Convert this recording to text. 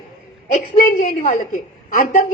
Explain చేయండి వాళ్ళకి అర్థం.